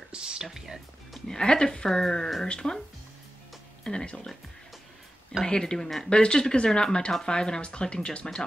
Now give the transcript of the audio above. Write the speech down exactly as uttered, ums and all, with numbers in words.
stuff yet. Yeah, I had their first one, and then I sold it. And I hated doing that. But it's just because they're not in my top five, and I was collecting just my top.